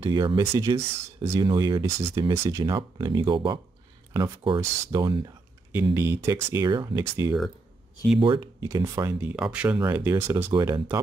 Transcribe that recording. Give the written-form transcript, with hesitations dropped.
To your messages. As you know here, this is the messaging app. Let me go back. And of course, down in the text area next to your keyboard, you can find the option right there. So just go ahead and tap.